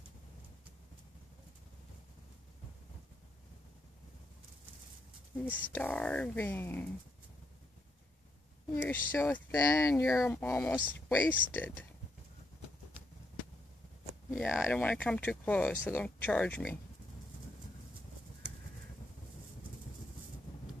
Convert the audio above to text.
He's starving. You're so thin, you're almost wasted. Yeah, I don't want to come too close, so don't charge me.